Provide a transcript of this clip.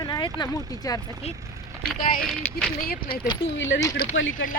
आहेत ना मोठी चारचाकी, ती काय इथनं येत नाही, तर टू व्हीलर इकडं पलीकडला.